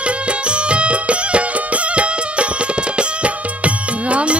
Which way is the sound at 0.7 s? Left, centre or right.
Right.